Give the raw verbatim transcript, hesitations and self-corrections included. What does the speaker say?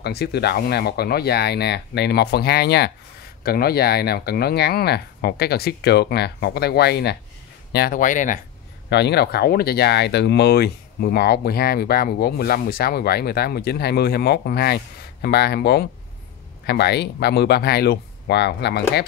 Cần siết tự động nè, một cần nối dài nè, này là một phần hai nha. Cần nối dài nè, cần nối ngắn nè, một cái cần siết trượt nè, một cái tay quay nè nha, tay quay đây nè. Rồi những cái đầu khẩu nó chạy dài từ mười, mười một, mười hai, mười ba, mười bốn, mười lăm, mười sáu, mười bảy, mười tám, mười chín, hai mươi, hai mươi mốt, hai mươi hai, hai mươi ba, hai mươi bốn, hai mươi bảy, ba mươi, ba mươi hai luôn. Wow, làm bằng thép.